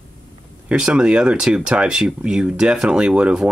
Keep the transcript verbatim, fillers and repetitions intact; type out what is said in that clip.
Here's some of the other tube types you, you definitely would have